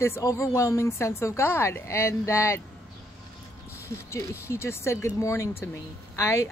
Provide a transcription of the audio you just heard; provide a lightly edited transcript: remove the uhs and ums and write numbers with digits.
This overwhelming sense of God, and that he just said good morning to me. I